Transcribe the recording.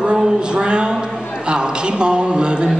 Rolls round, I'll keep on loving.